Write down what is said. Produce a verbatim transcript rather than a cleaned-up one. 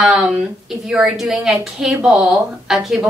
Um, if you are doing a cable, a cable